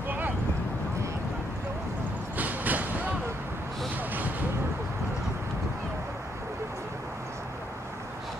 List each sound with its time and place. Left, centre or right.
2.3 s vehicle: right